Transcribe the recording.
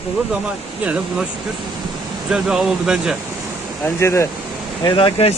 Olurdu ama yine de buna şükür güzel bir av oldu bence. Bence de. Evet arkadaşlar.